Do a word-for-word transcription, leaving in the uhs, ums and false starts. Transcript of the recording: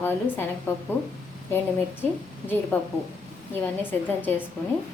ఆవాలు, శనగపప్పు, ఎండుమిర్చి, జీడిపప్పు ఇవన్నీ సిద్ధం చేసుకుని.